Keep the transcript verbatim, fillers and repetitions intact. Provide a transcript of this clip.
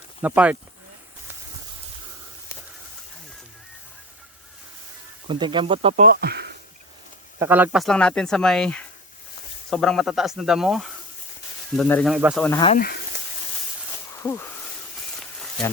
Na part. Kunting kembot pa po. Kakalagpas lang natin sa may sobrang matataas na damo. Doon na rin yung iba sa unahan. Whew. Yan.